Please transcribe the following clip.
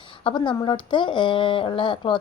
അപ്പം നമ്മളടുത്ത് ഉള്ള ക്ലോത്ത്.